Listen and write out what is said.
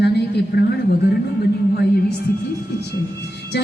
જાણે કે પ્રાણ વગરનું બન્યું હોય એવી સ્થિતિ થઈ છે.